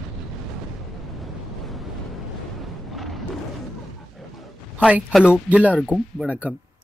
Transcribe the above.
Hi hello எல்லாருக்கும் வணக்கம்.